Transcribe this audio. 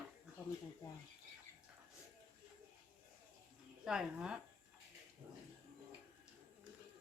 มันก็มันจางๆ ใส่ฮะ